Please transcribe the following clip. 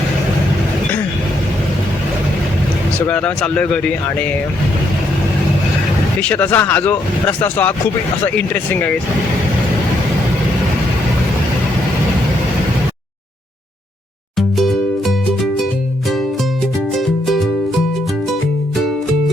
सगळं आता चाललो आहे घरी आणि हे शेताचा हा जो रस्ता असतो हा खूप असा इंटरेस्टिंग आहे.